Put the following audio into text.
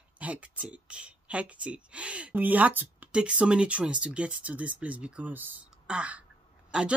Hectic, hectic. We had to take so many trains to get to this place because I just